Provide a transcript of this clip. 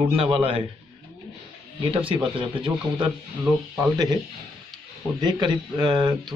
उड़ने वाला है, गेटअप से ही पता चलता है। जो कबूतर लोग पालते हैं वो देख कर ही।